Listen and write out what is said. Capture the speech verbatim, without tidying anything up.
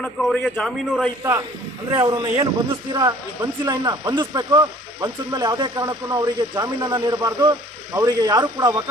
ಅವರಿಗೆ ಜಾಮೀನು ರಹಿತ ಅಂದರೆ ಅವರನ್ನು ಏನು ಬಂಧಿಸ್ತೀರಾ, ಈಗ ಬಂಧಿಸಿಲ್ಲ, ಇನ್ನ ಬಂಧಿಸಬೇಕು. ಬಂಧಿಸಿದ ಮೇಲೆ ಯಾವುದೇ ಕಾರಣಕ್ಕೂ ಅವರಿಗೆ ಜಾಮೀನನ್ನು ನೀಡಬಾರ್ದು. ಅವರಿಗೆ ಯಾರು ಕೂಡ.